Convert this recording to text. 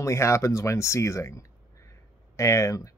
Only happens when seizing. And